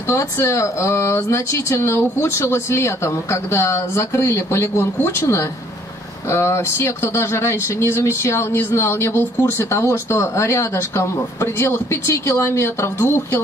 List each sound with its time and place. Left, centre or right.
0.1 s speech: left